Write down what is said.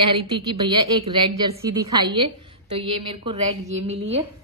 कह रही थी कि भैया एक रेड जर्सी दिखाइए, तो ये मेरे को रेड ये मिली है।